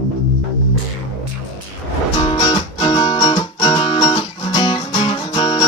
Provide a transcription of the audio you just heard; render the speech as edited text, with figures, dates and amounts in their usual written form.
(no speech)